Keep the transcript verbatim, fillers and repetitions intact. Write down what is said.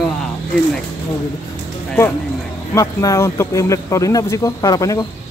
Doa Imlek. Oh gitu. Kok Imlek. Makna untuk Imlek tahun ini apa sih kok? Harapannya kok?